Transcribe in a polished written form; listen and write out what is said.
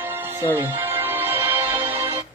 Sorry.